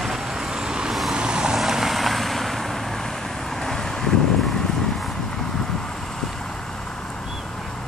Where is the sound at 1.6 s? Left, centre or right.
Centre.